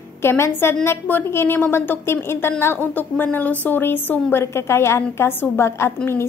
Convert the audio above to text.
Kemensetneg pun kini membentuk tim internal untuk menelusuri sumber kekayaan Kasubag Administrasi.